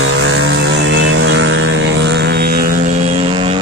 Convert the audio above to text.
(no speech)